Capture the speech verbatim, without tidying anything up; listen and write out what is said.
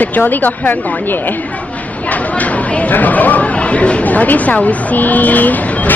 食咗呢個香港嘢，有啲壽司。